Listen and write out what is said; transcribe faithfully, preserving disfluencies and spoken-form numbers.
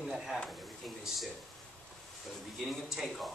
That happened, everything they said, from the beginning of takeoff.